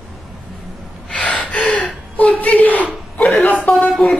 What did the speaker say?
Oddio, quella è la spada con